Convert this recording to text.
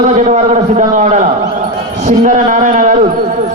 జత వారు కూడా సిద్ధంగా ఉండాలి. సింగర నారాయణ గారు.